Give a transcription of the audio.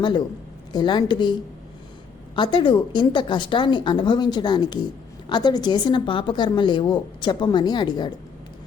ఎలాంటివి? అతడు ఇంత కష్టాన్ని అనుభవించడానికి అతడు చేసిన పాపకర్మలేవో చెప్పమని అడిగాడు.